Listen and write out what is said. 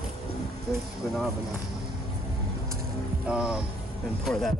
This guanabana. And pour that.